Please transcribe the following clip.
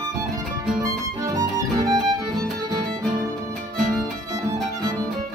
(no speech)